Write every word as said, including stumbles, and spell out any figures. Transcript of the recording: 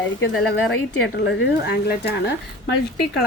ആയിരിക്കും. നല്ല വെറൈറ്റി ആയിട്ടുള്ളൊരു ആംഗ്ലറ്റാണ്. Multi colour.